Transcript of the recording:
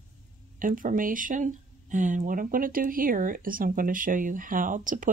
information. And what I'm going to do here is I'm going to show you how to put